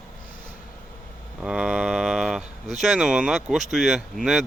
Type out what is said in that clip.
Звичайно, вона коштує не.